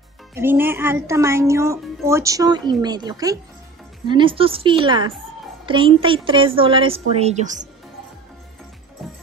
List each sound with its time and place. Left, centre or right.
0.3 s a woman's voice: centre; by 7.6 s right